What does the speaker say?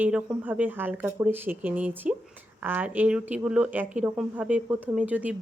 এইরকমভাবে হালকা করে সেঁকে নিয়েছি। আর এই রুটিগুলো একই রকমভাবে প্রথমে যদি